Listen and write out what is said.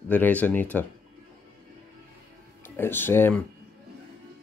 The resonator. It's